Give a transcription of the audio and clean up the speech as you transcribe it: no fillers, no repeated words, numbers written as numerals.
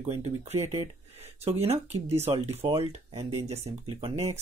Going to be created. So keep this all default and then just simply click on next.